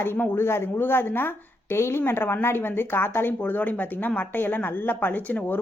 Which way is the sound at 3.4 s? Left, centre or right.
Left.